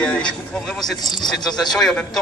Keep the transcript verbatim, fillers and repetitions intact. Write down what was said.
Et je comprends vraiment cette, cette sensation et en même temps.